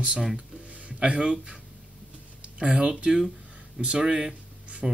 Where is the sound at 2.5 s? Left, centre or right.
Right.